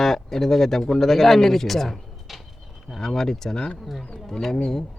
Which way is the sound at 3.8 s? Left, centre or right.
Centre.